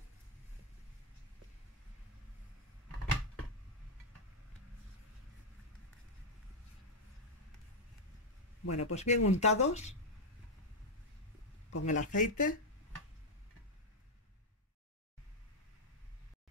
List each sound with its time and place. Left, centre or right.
8.6 s a man's voice: left
8.9 s speech: centre
11.7 s speech: left